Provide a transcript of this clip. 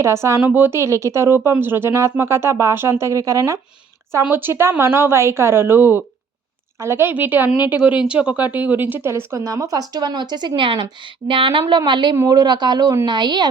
రసానుభూతి, లిఖిత రూపం, సృజనాత్మకత, భాషాంతరీకరణ, సముచిత మనోవైఖరులు. అలాగే వీటి అన్నిటి గురించి ఒక్కొక్కటి గురించి తెలుసుకుందాము. ఫస్ట్ వన్ వచ్చేసి జ్ఞానం. జ్ఞానంలో మళ్ళీ 3 రకాలు ఉన్నాయి.